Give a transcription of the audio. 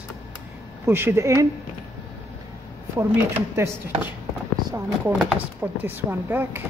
Push it in for me to test it. So I'm going to just put this one back.